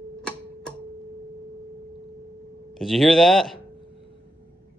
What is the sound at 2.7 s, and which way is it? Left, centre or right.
Speech, centre.